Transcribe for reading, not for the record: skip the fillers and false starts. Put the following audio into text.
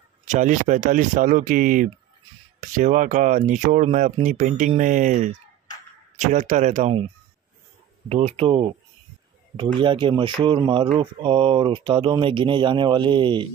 40-45 सालों की सेवा का निचोड़ मैं अपनी पेंटिंग में छिड़कता रहता हूँ। दोस्तों, धुलिया के मशहूर मारूफ और उस्तादों में गिने जाने वाले।